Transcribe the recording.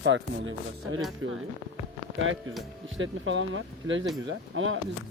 Parkı mı oluyor burası? Öyle bir şey oluyor. Gayet güzel. İşletme falan var. Plaj da güzel. Ama biz